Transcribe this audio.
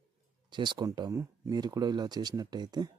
చేసుకుంటాము. మీరు కూడా ఇలా చేసినట్టయితే.